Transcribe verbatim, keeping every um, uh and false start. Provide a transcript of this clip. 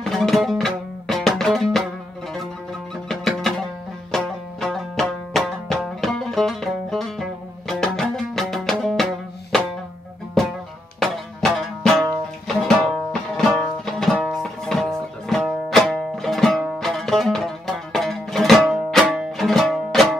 (no speech)